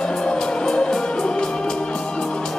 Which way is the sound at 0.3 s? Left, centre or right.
Left.